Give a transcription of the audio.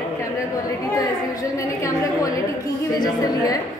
Camera quality तो as usual मैंने camera quality की ही वजह से लिया है।